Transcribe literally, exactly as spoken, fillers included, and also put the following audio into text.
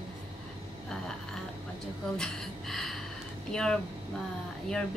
Uh, uh, what you call that? Your uh, your.